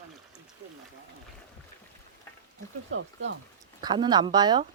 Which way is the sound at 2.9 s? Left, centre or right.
Right.